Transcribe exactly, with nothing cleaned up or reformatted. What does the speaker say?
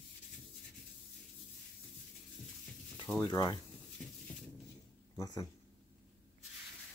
Totally dry. Nothing.